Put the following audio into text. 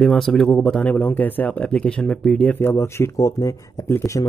मैं आप सभी लोगों को बताने वाला हूँ कैसे आप एप्लीकेशन में PDF या वर्कशीट को अपने एप्लीकेशन में।